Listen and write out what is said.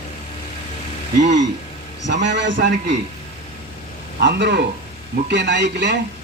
ఈ సమావేశానికి అందరూ ముఖ్య నాయకులే.